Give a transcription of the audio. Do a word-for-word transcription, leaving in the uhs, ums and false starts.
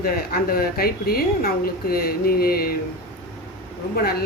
அந்த அந்த கைப்பிடியை நான் உங்களுக்கு நீ ரொம்ப நல்லா.